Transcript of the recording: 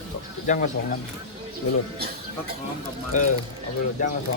ย่างละสองอันไปโหลด ฟักทองกับมัน เออเอาไปโหลดย่างละสอง